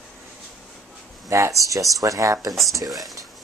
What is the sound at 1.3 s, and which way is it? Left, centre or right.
Speech, right.